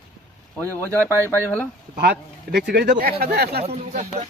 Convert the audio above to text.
ওই জায়গায় পাই পাই ভালো। ভাত দেখছি গাড়ি দেবো একসাথে আসলাম।